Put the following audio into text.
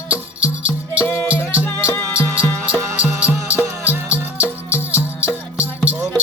ఓం.